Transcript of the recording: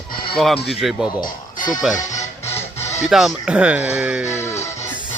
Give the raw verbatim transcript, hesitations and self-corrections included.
Kocham D J Bobo. Super. Witam.